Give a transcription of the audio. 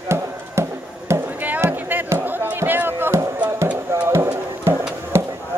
Oke, awak kita nonton video ko.